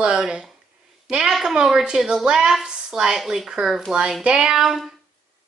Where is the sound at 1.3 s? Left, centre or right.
Centre.